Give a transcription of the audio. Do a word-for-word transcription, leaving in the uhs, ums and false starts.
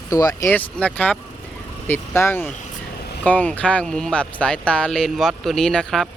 ตัว S นะครับ ติดตั้ง กล้องข้างมุมอับสายตาเลนวอตตัวนี้นะครับ